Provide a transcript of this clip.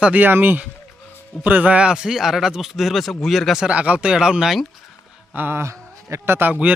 দিয়ে আমি উপরে যায় আছি। আর এটা বস্তু দেখে পাইছে গুইয়ের গাছের আগাল তো এটাও নাই, একটা তা গুইয়ের।